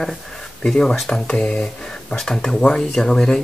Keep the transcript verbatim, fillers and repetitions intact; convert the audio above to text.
Vídeo bastante, bastante guay, ya lo veréis.